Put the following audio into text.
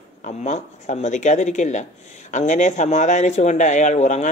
അമ്മ സമ്മതിക്കാതിരിക്കില്ല. അങ്ങനെ സമാധാനിച്ചുകൊണ്ട് അയാൾ ഉറങ്ങാൻ.